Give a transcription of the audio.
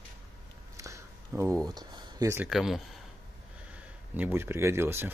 Вот. Если кому-нибудь пригодилась